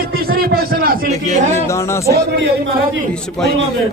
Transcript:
तीसरी पोजीशन हासिल की है। दाना से बहुत बढ़िया महाराज जी। इस बाइक।